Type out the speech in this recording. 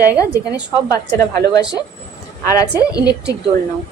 জায়গা যেখানে সব বাচ্চারা ভালোবাসে। আর আছে ইলেকট্রিক দোলনাও।